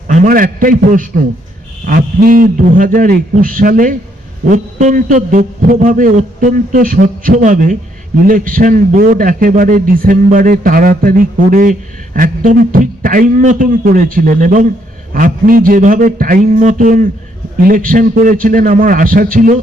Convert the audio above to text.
আমার একটাই প্রশ্ন, আপনি 2021 সালে অত্যন্ত দক্ষভাবে, অত্যন্ত স্বচ্ছভাবে ইলেকশন বোর্ড একেবারে ডিসেম্বরে তাড়াতাড়ি করে একদম ঠিক টাইম মতন করেছিলেন এবং আপনি যেভাবে টাইম মতন ইলেকশন করেছিলেন, আমার আশা ছিল।